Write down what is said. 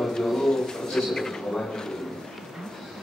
Діалогу в процесі реформування країни.